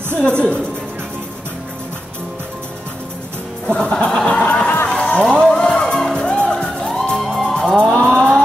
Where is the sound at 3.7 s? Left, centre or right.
Centre.